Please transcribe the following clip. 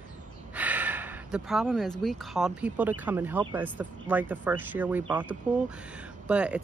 The problem is we called people to come and help us the first year we bought the pool, but it's